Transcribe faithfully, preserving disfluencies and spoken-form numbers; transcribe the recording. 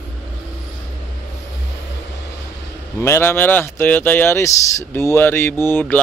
Merah-merah Toyota Yaris dua ribu delapan.